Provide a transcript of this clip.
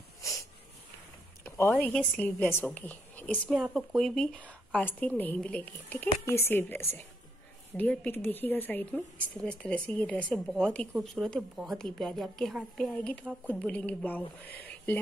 और ये स्लीवलेस होगी, इसमें आपको कोई भी आस्तीन नहीं मिलेगी, ठीक है। ये स्लीवलेस है। डियर पिक देखिएगा साइड में, इस तरह से ये ड्रेस है, बहुत ही खूबसूरत है, बहुत ही प्यारी। आपके हाथ पे आएगी तो आप खुद बोलेंगे वाओ।